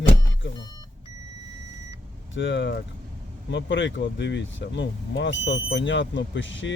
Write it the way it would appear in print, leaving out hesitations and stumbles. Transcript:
Не пікало. Так, наприклад, дивіться, ну, маса, понятно, пищить.